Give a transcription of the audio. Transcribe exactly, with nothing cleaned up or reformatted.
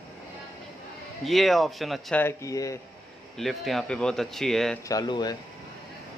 ये ऑप्शन अच्छा है कि ये लिफ्ट यहाँ पे बहुत अच्छी है, चालू है।